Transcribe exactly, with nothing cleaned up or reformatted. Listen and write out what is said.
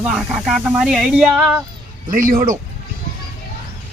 વાહ કાકા, તમારી આઈડિયા. લઈ લ્યો હડો.